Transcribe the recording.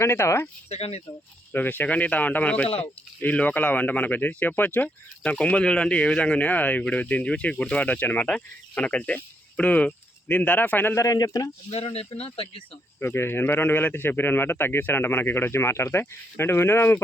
Second ఈతావా? Second ఈత. Okay, second ఈతా అంట మనకు వచ్చి. ఈ లోకల్ అంటే మనకు వచ్చేసి చెప్పొచ్చు. దాని కొమ్ములు చూడండి ఏ విధంగా ఉన్నాయో. ఇప్పుడు దీన్ని చూసి గుర్తుపట్టవచ్చు అనమాట మనకైతే. ఇప్పుడు దీని ధర, ఫైనల్ ధర ఏం చెప్తున్నా? 82 చెప్పినా తగ్గిస్తాం. ఓకే, 82,000 అయితే చెప్పారు అనమాట. తగ్గిస్తారంట మనకి ఇక్కడ వచ్చి మాట్లాడితే. అంటే మినిమం.